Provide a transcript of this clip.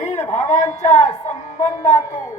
बहीण भावांच्या संबंधातून.